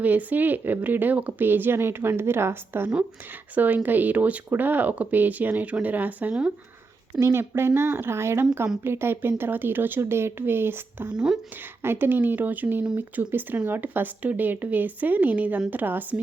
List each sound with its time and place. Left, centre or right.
0.0 s speech: right
3.5 s speech: right
7.2 s speech: right